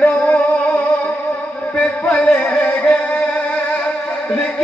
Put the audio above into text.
पे पले गए।